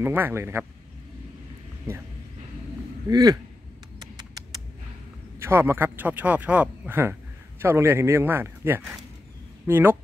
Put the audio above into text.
มากๆเลยนะครับ เนี่ย ชอบมาครับชอบชอบชอบ ชอบโรงเรียนแห่งนี้มากๆเนี่ย มีนก